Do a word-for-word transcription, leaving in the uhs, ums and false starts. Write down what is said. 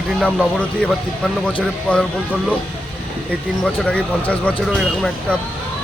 এটির নাম নবরথী। এবার তিপ্পান্ন বছরে পদার্পণ করলো। এই তিন বছর আগে পঞ্চাশ বছরেও এরকম একটা।